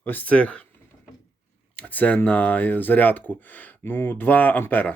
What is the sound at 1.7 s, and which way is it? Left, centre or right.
Speech, left.